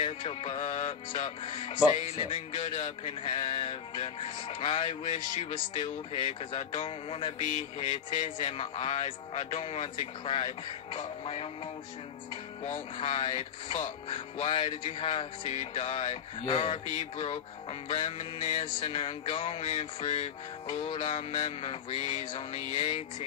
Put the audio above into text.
Get your bucks up. Stay living good up in heaven. I wish you were still here, 'cause I don't wanna be here. Tears in my eyes, I don't want to cry, but my emotions won't hide. Fuck, why did you have to die? Yeah. R.I.P. bro, I'm reminiscing and going through all our memories. Only 18.